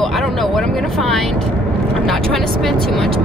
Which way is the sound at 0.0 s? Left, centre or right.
Centre.